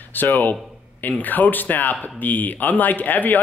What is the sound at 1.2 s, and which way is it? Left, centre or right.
Speech, left.